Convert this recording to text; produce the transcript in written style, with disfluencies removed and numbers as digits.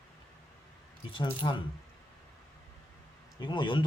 2003. 이거 뭐 연도.